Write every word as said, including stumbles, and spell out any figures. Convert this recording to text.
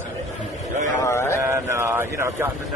All right. And, uh, you know, I've gotten to